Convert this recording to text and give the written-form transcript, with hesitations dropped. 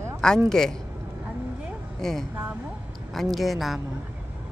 안개. 안개? 예. 나무? 안개 나무.